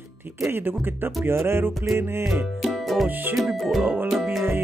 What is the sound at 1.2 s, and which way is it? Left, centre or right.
Music, right.